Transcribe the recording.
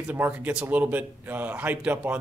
The market gets a little bit hyped up on.